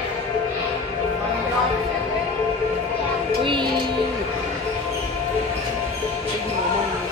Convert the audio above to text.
Ui.